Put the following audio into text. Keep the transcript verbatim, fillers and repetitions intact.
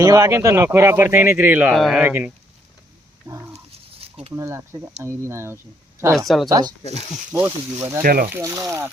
અહીંયા વાગે ને તો નખોરા પર થઈને જ રેલો આવે, આવે કે નહીં? કોકને લાગશે કે અહીં રીને આવ્યો છે. બસ, ચાલો ચાલો. બહુ થઈ ગયું વધારે. ચલો. પછી એમને.